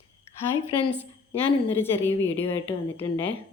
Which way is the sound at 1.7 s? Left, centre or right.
Centre.